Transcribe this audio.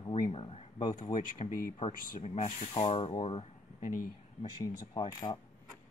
Reamer, both of which can be purchased at McMaster-Carr or any machine supply shop.